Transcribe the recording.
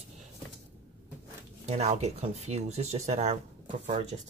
And I'll get confused. It's just that I prefer just